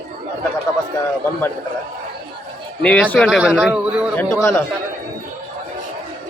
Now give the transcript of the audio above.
ಅರ್ಧಕ್ಕರ್ಧ bus ಬಂದ್ ಮಾಡಿಬಿಟ್ರೆ. ನೀವು ಎಷ್ಟು ಗಂಟೆಗೆ ಬಂದ್ರಿ? 8:15.